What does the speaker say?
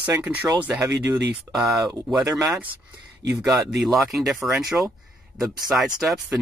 Descent controls, the heavy-duty weather mats. You've got the locking differential, the side steps, the